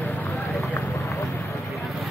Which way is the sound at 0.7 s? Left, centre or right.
Left.